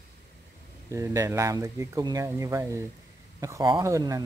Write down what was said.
Thì để làm được cái công nghệ như vậy nó khó hơn là.